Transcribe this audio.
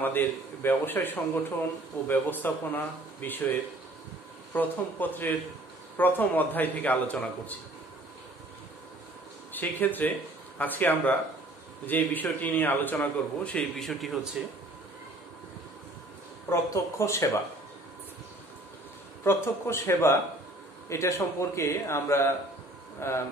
আমাদের ব্যবসায় সংগঠন ও ব্যবস্থাপনা বিষয়ের প্রথম পত্রের প্রথম অধ্যায় থেকে আলোচনা করছি। সেই ক্ষেত্রে আজকে আমরা যে বিষয়টি নিয়ে আলোচনা করব সেই বিষয়টি হচ্ছে প্রত্যক্ষ সেবা। প্রত্যক্ষ সেবা এটা সম্পর্কে আমরা